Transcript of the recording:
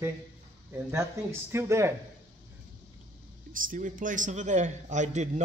Okay, and that thing is still there. It's still in place over there. I did not.